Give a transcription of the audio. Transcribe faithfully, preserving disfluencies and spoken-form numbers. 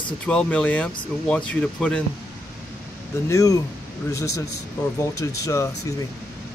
To twelve milliamps, it wants you to put in the new resistance or voltage, uh, excuse me,